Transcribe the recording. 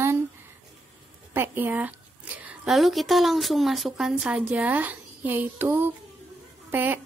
P ya. Lalu kita langsung masukkan saja, yaitu P.